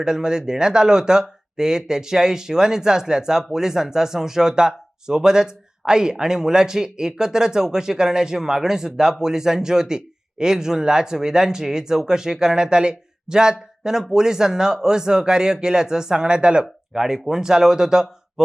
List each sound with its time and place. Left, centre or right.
0.0 s speech: centre